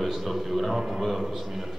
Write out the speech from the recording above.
100 кг, победа в осмина.